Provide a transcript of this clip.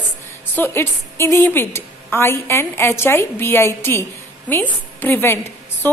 So it's inhibit, INHIBIT means prevent. So